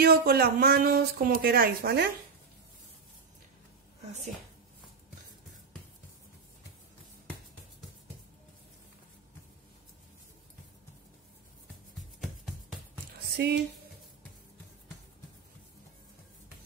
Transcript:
Con las manos, como queráis, ¿vale? Así. Así.